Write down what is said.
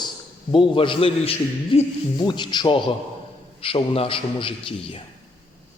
Був важливіший від будь-чого, що в нашому житті є.